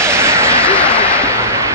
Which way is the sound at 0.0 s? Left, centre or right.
Right.